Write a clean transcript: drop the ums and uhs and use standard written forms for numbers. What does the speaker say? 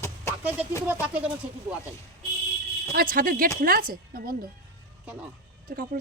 তাকে যেটি দেবো তাকে যেমন সেটি দেওয়া চাই। আর ছাদের গেট খোলা আছে না বন্ধ? কেন? তোর কাপড়।